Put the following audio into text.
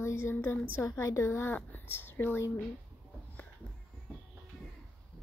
Really zoomed in, so if I do that, it's really.